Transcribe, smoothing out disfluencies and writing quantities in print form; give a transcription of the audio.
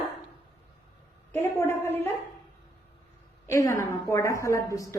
কেলে পৰ্দা ফালিলা? এইজন আমাৰ পৰ্দা ফালাত দুষ্ট।